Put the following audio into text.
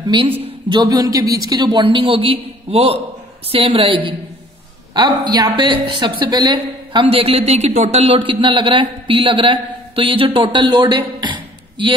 Means जो भी उनके बीच की जो बॉन्डिंग होगी वो सेम रहेगी। अब यहाँ पे सबसे पहले हम देख लेते हैं कि टोटल लोड कितना लग रहा है, P लग रहा है। तो ये जो टोटल लोड है ये